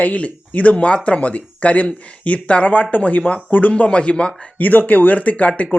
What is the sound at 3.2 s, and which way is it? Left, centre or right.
Speech, left.